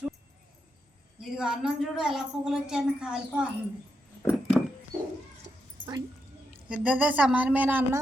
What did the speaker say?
ఇది అన్నం చూడు ఎలా పొగలు వచ్చేది, కాలిపోతుంది. ఇద్దరిదే సమానమైన అన్నం.